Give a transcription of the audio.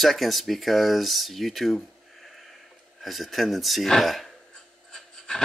Seconds, because YouTube has a tendency to.